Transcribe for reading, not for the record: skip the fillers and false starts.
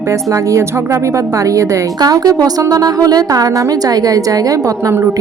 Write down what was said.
প্যাচ লাগিয়ে ঝগড়া বিবাদ বাড়িয়ে দেয়। কাউকে পছন্দ না হলে তার নামে জায়গায় জায়গায় বদনাম লুটিয়ে।